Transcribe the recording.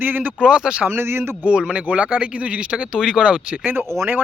দিকে কিন্তু ক্রস আর সামনে দিকে কিন্তু গোল, মানে গোলাকারে কিন্তু জিনিসটাকে তৈরি করা হচ্ছে। কিন্তু অনেক।